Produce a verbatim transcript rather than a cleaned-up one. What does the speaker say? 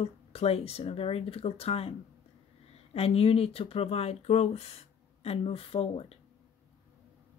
Place, in a very difficult time, and you need to provide growth and move forward.